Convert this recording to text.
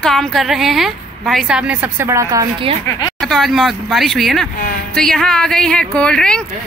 काम कर रहे हैं, भाई साहब ने सबसे बड़ा काम किया। तो आज बारिश हुई है ना, तो यहाँ आ गई है कोल्ड ड्रिंक।